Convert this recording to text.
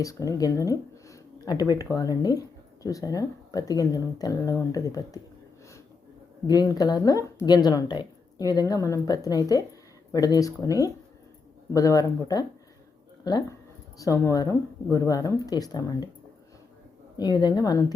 తీసుకుని గింజని అట్టు పెట్టుకోవాలండి. చూసారా, పత్తి గింజలు తెల్లగా ఉంటుంది పత్తి, గ్రీన్ కలర్లో గింజలు ఉంటాయి. ఈ విధంగా మనం పత్తిని అయితే విడదీసుకొని బుధవారం పూట అలా సోమవారం గురువారం తీస్తామండి. ఈ విధంగా మనం.